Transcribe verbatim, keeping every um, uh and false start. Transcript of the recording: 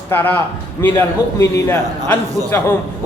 তারা মিনাল মুমিনিনা আনফুসাহুম।